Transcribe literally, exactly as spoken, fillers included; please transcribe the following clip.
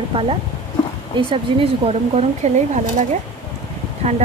পালা। এইসব জিনিস গরম গরম খেলেই ভালো লাগে, ঠান্ডা।